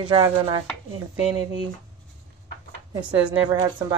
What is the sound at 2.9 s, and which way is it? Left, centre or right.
Speech, centre.